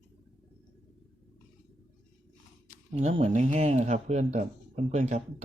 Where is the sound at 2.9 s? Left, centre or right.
Right.